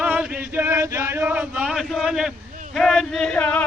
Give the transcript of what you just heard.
Biz gece yoldaş olayım, telli.